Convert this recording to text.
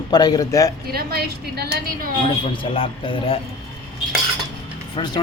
Super ಆಗಿರುತ್ತೆ. ಇರಮ್ಮ, ಎಷ್ಟು ತಿನ್ನಲ್ಲ ನೀನು. ನೋಡಿ ಫ್ರೆಂಡ್ಸ್, ಎಲ್ಲ ಹಾಕ್ತಾ ಇದ್ದಾರೆ ಫ್ರೆಂಡ್ಸ್.